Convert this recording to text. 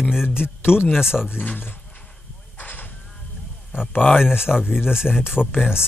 Medo de tudo nessa vida. Rapaz, nessa vida, se a gente for pensar.